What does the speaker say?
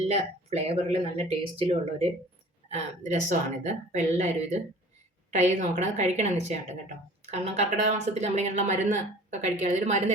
നല്ല ഫ്ലേവറിൽ നല്ല ടേസ്റ്റിലും ഉള്ളൊരു രസമാണിത്. അപ്പോൾ എല്ലാവരും ഇത് ട്രൈ ചെയ്ത് നോക്കണം, കഴിക്കണം നിശ്ചയമായിട്ടും കേട്ടോ. കാരണം കർക്കിടക മാസത്തിൽ നമ്മളിങ്ങനെയുള്ള മരുന്ന് ഒക്കെ കഴിക്കുക, അതൊരു മരുന്ന്.